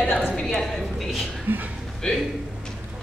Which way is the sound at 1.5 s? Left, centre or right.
Right.